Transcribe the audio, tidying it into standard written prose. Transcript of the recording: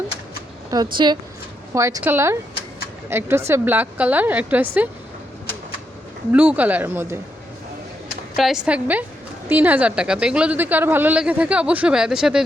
এটা হচ্ছে white colour, একটা হচ্ছে ব্ল্যাক কালার, একটা হচ্ছে ব্লু কালারের মধ্যে। প্রাইস থাকবে 3000 টাকা। তো এগুলো যদি কারো ভালো লেগে থাকে অবশ্যই ভাইয়াদের সাথে।